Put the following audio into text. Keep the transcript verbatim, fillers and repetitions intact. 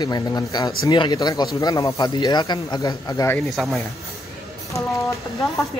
Main dengan senior gitu kan, kalau sebelumnya kan nama Fadia kan agak agak ini sama ya. Kalau tegang pasti.